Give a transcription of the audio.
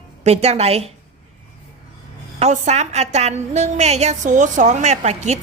เป็นจังได เอาสามอาจารย์ หนึ่งแม่ยโส สองแม่ปากิจ